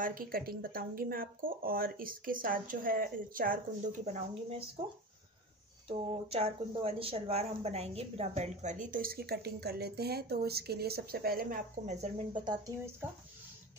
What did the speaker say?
की कटिंग बताऊंगी मैं आपको, और इसके साथ जो है चार कुंदों की बनाऊंगी मैं इसको। तो चार कुंदों वाली शलवार हम बनाएंगे बिना बेल्ट वाली। तो इसकी कटिंग कर लेते हैं। तो इसके लिए सबसे पहले मैं आपको मेज़रमेंट बताती हूँ इसका।